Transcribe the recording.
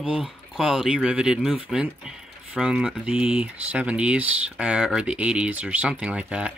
Quality riveted movement from the 70s or the 80s or something like that.